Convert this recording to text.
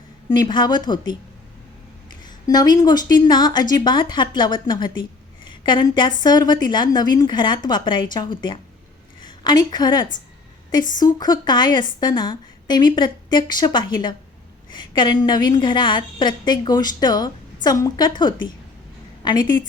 निभावत होती. नवीन गोष्टींना अजिबात हात लावत नव्हती, कारण त्या सर्व तिला नवीन घरात वापरायच्या होत्या. आणि खरंच ते सुख काय असतं ना, ते मी प्रत्यक्ष पाहिलं, कारण नवीन घरात प्रत्येक गोष्ट चमकत होती आणि ती.